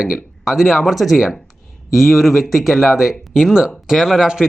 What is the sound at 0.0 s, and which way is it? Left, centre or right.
Speech, centre.